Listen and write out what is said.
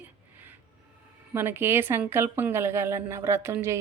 మనకి ఏ సంకల్పం కలగాలన్నా వ్రతం.